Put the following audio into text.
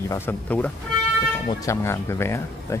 Vào sân thú đó, khoảng 100.000 cái vé. Đây.